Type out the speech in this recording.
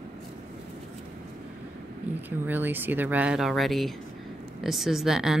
You can really see the red already. This is the end.